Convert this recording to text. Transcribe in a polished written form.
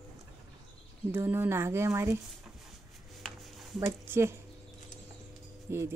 दोनों नहा गए हमारे बच्चे। ये।